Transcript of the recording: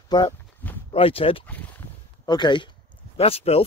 But, right, Ted. Okay, that's Builth.